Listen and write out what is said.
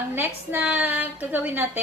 Ang next na gagawin natin,